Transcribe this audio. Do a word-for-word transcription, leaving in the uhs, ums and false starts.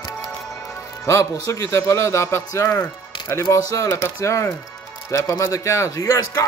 Bon, pour ceux qui n'étaient pas là dans la partie un, allez voir ça, la partie un. J'avais pas mal de cartes. J'ai eu un score!